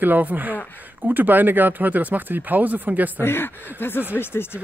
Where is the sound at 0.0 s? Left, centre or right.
Right.